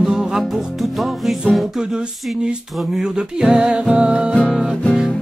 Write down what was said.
N'aura pour tout horizon que de sinistres murs de pierre.